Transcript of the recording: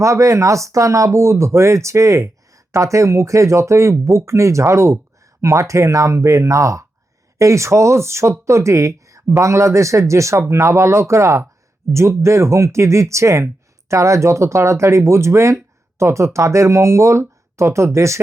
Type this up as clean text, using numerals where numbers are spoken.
ভাবে নাস্তানাবুদ হয়েছে, তাতে মুখে যতই বুকনি ঝাড়ুক মাঠে নামবে না। এই সহজ সত্যটি বাংলাদেশের যেসব নাবালকরা যুদ্ধের হুমকি দিচ্ছেন তারা যত তাড়াতাড়ি বুঝবেন তত তাদের মঙ্গল, তত দেশের।